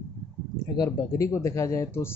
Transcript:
अगर बकरी को देखा जाए तो।